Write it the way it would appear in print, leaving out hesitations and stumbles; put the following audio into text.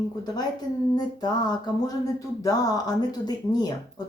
Давайте не так, а може не туди, а не туди. Ні. От.